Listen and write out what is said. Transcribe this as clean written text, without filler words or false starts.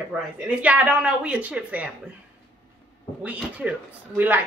Pepperonis. And if y'all don't know, we a chip family. We eat chips. We like